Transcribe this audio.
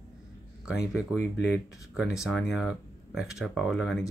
कहीं पे कोई ब्लेड का निशान या एक्स्ट्रा पावर लगाने की।